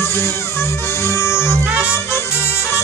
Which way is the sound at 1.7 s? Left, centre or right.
Centre.